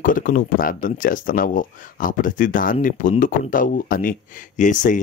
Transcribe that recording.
కొరకు నువ్వు ప్రార్థన చేస్తున్నావో ఆ ప్రతి దాన్ని పొందుకుంటావు అని యేసయ్య.